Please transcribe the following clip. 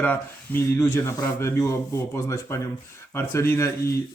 Mili ludzie, naprawdę miło było poznać panią Marcelinę i